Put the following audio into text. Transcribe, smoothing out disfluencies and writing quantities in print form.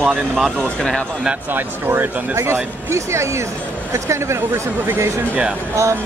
Slot in the module is going to have on that side storage, on this side. PCIe is, it's kind of an oversimplification. Yeah.